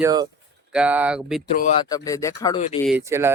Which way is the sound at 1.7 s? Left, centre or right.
Centre.